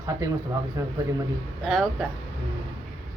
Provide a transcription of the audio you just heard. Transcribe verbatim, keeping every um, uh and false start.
खाते मस्त भाकरी संग कधी मध्ये. हो का? हम्म.